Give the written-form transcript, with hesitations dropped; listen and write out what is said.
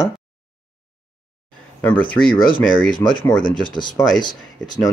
Number 3, rosemary is much more than just a spice. It's known